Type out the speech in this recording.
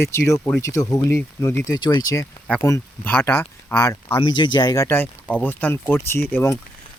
চিরপরিচিত হুগলি নদীতে চলছে এখন ভাটা। আর আমি যে জায়গাটায় অবস্থান করছি এবং।